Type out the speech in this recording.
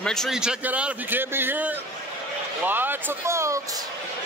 Make sure you check that out if you can't be here. Lots of folks.